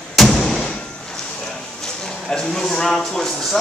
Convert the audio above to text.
As we move around towards the side.